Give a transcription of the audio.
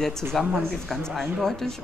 Der Zusammenhang ist ganz eindeutig.